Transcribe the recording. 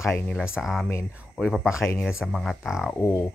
Nila sa amin o ipapakain nila sa mga tao.